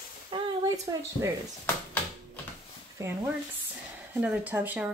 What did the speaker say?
Light switch, there it is. Fan works. Another tub shower.